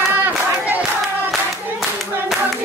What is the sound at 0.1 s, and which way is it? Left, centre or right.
Hands, right.